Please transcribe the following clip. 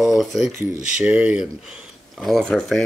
Oh, thank you to Sherry and all of her family.